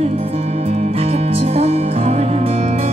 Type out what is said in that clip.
낙엽 지던 가을.